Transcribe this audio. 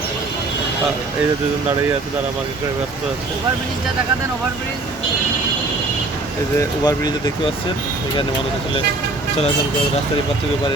এই যে দুজন দাঁড়িয়ে আছে, তারা মার্কেট করে ব্যস্ত আছে। ওভারব্রিজটা দেখা দেন, ওভারব্রিজ। এই যে ওভারব্রিজে দেখতে পাচ্ছেন, এখানে মানুষ আসলে চলাচল করে রাস্তার এপার থেকে ওপারে।